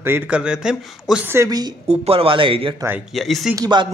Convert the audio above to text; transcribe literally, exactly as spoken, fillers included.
Trade कर रहे थे उससे भी ऊपर वाला एरिया ट्राई किया। इसी की बात।